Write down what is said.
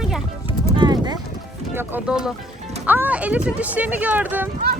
Gel. Nerede? Yok, o dolu. Aa, Elif'in dişlerini gördüm.